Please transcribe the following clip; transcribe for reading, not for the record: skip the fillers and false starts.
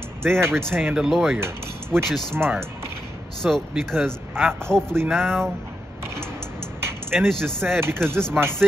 They have retained a lawyer, which is smart. So, because I hopefully now, and it's just sad because this is my city.